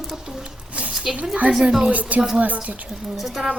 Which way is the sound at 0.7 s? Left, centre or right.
Right.